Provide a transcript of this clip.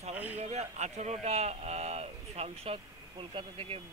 স্বাভাবিকভাবে 18টা সাংসদ কলকাতা থেকে।